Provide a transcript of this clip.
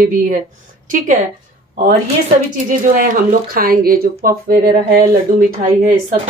भी है, ठीक है। और ये सभी चीजें जो है हम लोग खाएंगे, जो पफ वगैरह है, लड्डू मिठाई है, सब।